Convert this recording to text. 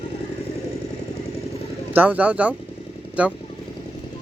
যাও যাও যাও যাও।